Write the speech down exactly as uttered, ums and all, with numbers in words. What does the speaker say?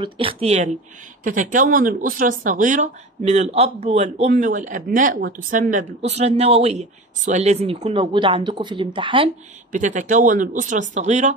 اختياري. تتكون الأسرة الصغيرة من الأب والأم والأبناء وتسمى بالأسرة النووية. السؤال لازم يكون موجود عندكم في الامتحان. بتتكون الأسرة الصغيرة.